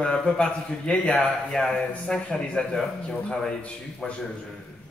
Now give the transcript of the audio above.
Un peu particulier, il y a cinq réalisateurs qui ont travaillé dessus. Moi, je